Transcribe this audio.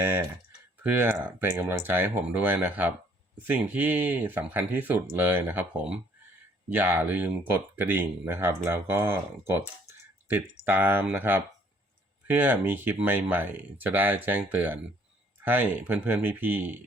ร์เพื่อเป็นกำลังใจให้ผมด้วยนะครับ สิ่งที่สำคัญที่สุดเลยนะครับผม อย่าลืมกดกระดิ่งนะครับ แล้วก็กด ติดตามนะครับ เพื่อมีคลิปใหม่ๆ จะได้แจ้งเตือน ให้เพื่อนๆพี่ๆ